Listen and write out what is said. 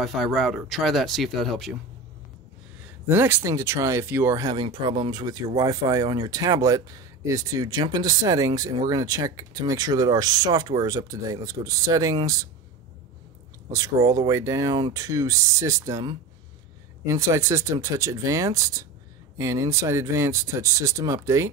Wi-Fi router. Try that, see if that helps you. The next thing to try if you are having problems with your Wi-Fi on your tablet is to jump into settings, and we're going to check to make sure that our software is up to date. Let's go to settings. Let's scroll all the way down to system. Inside system, touch advanced, and inside advanced, touch system update.